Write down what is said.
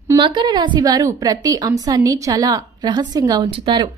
మకర రాశి వారు ప్రతి అంశాన్ని చాలా రహస్యంగా ఉంచుతారు.